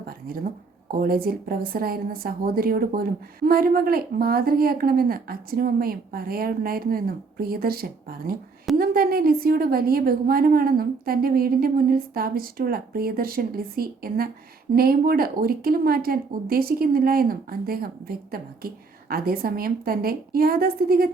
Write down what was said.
പറഞ്ഞിരുന്നു. കോളേജിൽ പ്രൊഫസറായിരുന്ന സഹോദരിയോട് പോലും മരുമകളെ മാതൃകയാക്കണമെന്ന് അച്ഛനും അമ്മയും പറയാറുണ്ടായിരുന്നുവെന്നും പ്രിയദർശൻ പറഞ്ഞു. ഇന്നും തന്നെ ലിസിയോട് വലിയ ബഹുമാനമാണെന്നും തന്റെ വീടിന്റെ മുന്നിൽ സ്ഥാപിച്ചിട്ടുള്ള പ്രിയദർശൻ ലിസി എന്ന നെയിം ബോർഡ് ഒരിക്കലും മാറ്റാൻ ഉദ്ദേശിക്കുന്നില്ല എന്നും അദ്ദേഹം വ്യക്തമാക്കി. അതേസമയം തന്റെ യാഥാസ്ഥിതിക